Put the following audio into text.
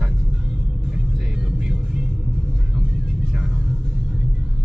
暂停。哎，这个 view，那我们就停下来好了。